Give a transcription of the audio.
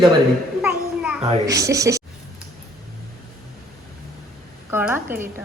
കൊളാക്കലിട്ടോ.